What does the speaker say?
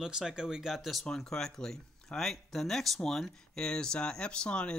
Looks like we got this one correctly. All right, the next one is epsilon.